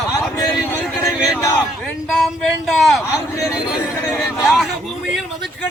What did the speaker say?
மதுக்கடை வேண்டாம். வேண்டாம், வேண்டாம். தியாக பூமியில் மதுக்கடை.